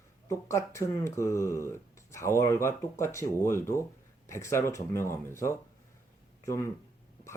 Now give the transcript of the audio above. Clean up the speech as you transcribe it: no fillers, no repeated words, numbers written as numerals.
똑같은 그 4월과 똑같이 5월도 백사로 점명하면서 좀.